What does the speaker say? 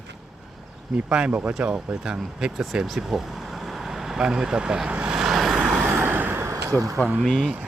มีป้ายบอกว่าจะออกไปทางเพชรเกษม 16 บ้านห้วยตาแปะ ส่วนฝั่งนี้